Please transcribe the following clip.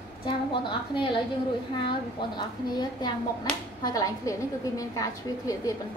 ចាបងប្អូនទាំងអស់គ្នាឥឡូវយើងរួចហើយបងប្អូនទាំងអស់គ្នាទាំងមុខណាហើយកន្លែងក្លៀកនេះគឺគេមានការជ្វាក្លៀកទៀត។